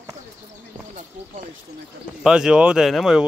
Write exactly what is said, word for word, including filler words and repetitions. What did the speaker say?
Pazi ovde, nemoj.